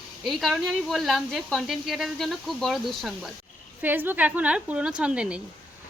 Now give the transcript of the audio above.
এই কারণেই আমি বললাম যে কন্টেন্ট ক্রিয়েটারদের জন্য খুব বড় দুঃসংবাদ। ফেসবুক এখন আর পুরনো ছন্দে নেই।